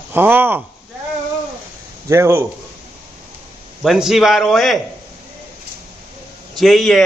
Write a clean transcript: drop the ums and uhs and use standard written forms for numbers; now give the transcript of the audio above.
हाँ, जय हो। बंसी वारो है, यही है।